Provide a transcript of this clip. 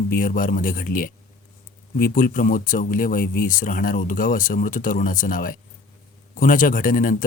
Beer बारमध्ये घडली आहे. विपुल प्रमोद चौगले, वय 20, राहणार उदगाव असं मृत तरुणाचं नाव आहे. खुनाच्या घटनेनंतर.